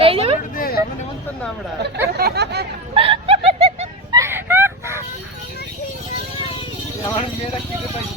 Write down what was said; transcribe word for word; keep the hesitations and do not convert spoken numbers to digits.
এই যাবে। আমরা নেমন্তন্ন আমরা। আমার মেয়েটা খিদে পাইছে।